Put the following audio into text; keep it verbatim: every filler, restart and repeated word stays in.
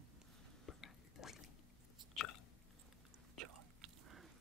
Practicing joy, joy.